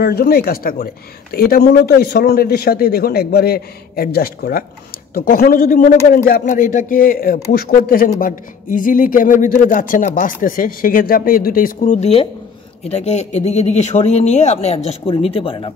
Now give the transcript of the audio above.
জন্য এই কাজটা করে। তো এটা মূলত এই সলেনয়েডের সাথে দেখুন একবারে অ্যাডজাস্ট করা। তো কখনো যদি মনে করেন যে আপনার এটাকে পুশ করতেছেন বাট ইজিলি ক্যামের ভিতরে যাচ্ছে না, বাঁচতেছে, সেক্ষেত্রে আপনি এই দুটো স্ক্রু দিয়ে এটাকে এদিকে এদিকে সরিয়ে নিয়ে আপনি অ্যাডজাস্ট করে নিতে পারেন।